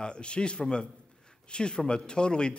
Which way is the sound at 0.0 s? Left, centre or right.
Left.